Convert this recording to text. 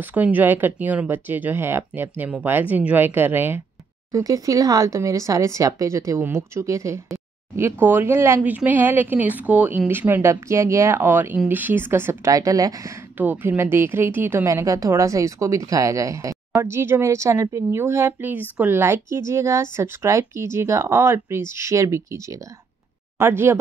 उसको एंजॉय करती हूँ और बच्चे जो है अपने अपने मोबाइल्स एंजॉय कर रहे हैं, क्योंकि फ़िलहाल तो मेरे सारे स्यापे जो थे वो मुक चुके थे। ये कोरियन लैंग्वेज में है लेकिन इसको इंग्लिश में डब किया गया है और इंग्लिश ही इसका सबटाइटल है। तो फिर मैं देख रही थी तो मैंने कहा थोड़ा सा इसको भी दिखाया जाए। और जी जो मेरे चैनल पे न्यू है प्लीज़ इसको लाइक कीजिएगा, सब्सक्राइब कीजिएगा और प्लीज़ शेयर भी कीजिएगा। और जी अब।